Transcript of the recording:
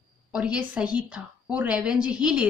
और ये सही था, वो रेवेंज ही ले।